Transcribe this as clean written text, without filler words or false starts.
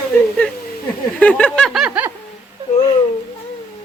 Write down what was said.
ও।